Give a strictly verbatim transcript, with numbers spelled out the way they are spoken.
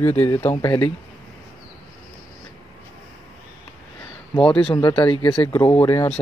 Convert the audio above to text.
View दे देता हूँ पहले ही। बहुत ही सुंदर तरीके से ग्रो हो रहे हैं और।